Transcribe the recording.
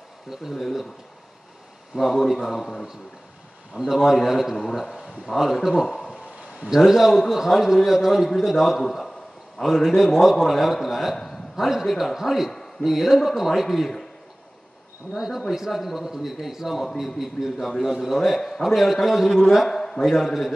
ஃபிக்ஹ்ல எழுதப்பட்டு இமாம் Abu Hanifa ரஹ்மத்துல்லாஹி சொல்லியிருக்காங்க. அந்த மாதிரி நேரத்தில் கூட இப்போ ஆளை வெட்ட போகிறோம். ஜல்சாவுக்கு ஹாலித் ரலியல்லாஹு இப்படி தான் தாவத் கொடுத்தான். அவர் ரெண்டு பேரும் மோத போகிற நேரத்தில் ஹாலித் கேட்டாங்க, ஹாலித் நீங்கள் எதன் பக்கம் அழைக்கிறீர்கள்? அப்படின்னா இதான் இப்போ இஸ்லாத்தின் பக்கம் சொல்லியிருக்கேன், இஸ்லாம் அப்படி இருக்கு இப்படி இருக்கு அப்படின்லாம் சொன்னோடனே அப்படியே எனக்கு கல்யாணம் சொல்லி கொடுங்க. மைதானத்தில்.